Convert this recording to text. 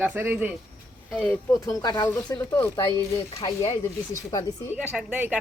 গাছের এই যে প্রথম কাঁঠাল ধরছিল তো, তাই এই যে খাইয়া এই যে বিচি শুকা দিছি। শাক দেয়।